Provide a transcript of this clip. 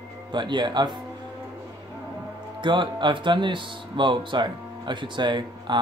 But yeah, I've done this, well, sorry, I should say,